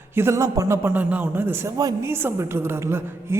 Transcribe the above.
இதெல்லாம் பண்ண பண்ண என்ன ஆகும்னா, இந்த செவ்வாய் நீசம் பெற்றிருக்கிறார்ல,